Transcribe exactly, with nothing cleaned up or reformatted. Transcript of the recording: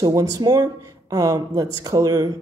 So once more, um, let's color.